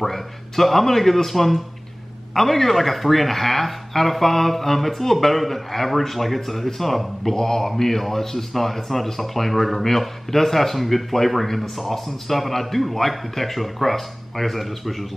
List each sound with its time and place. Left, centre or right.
0.0 s a man's voice: centre
7.3 s a man's voice: centre